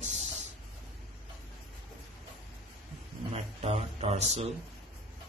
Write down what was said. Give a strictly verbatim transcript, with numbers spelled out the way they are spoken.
Metatarsal.